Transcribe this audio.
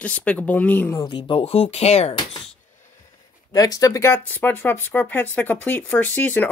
Despicable Me movie, but who cares? Next up, we got SpongeBob SquarePants, the complete first season.